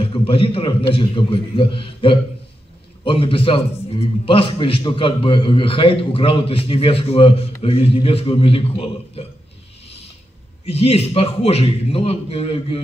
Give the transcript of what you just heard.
Композиторов, значит, какой-то, да. Он написал пасквиль, что как бы Хайд украл это из немецкого мюзик-холла. Да. Есть похожий, но